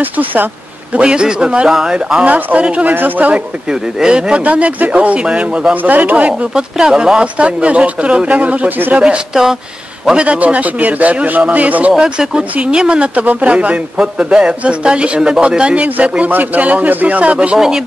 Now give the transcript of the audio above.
Chrystusa. Gdy Jezus umarł, nasz stary człowiek został poddany egzekucji w nim. Stary człowiek był pod prawem. Ostatnia rzecz, którą prawo może ci zrobić, to wydać cię na śmierć. Już gdy jesteś po egzekucji, nie ma nad tobą prawa. Zostaliśmy poddani egzekucji w ciele Chrystusa, abyśmy nie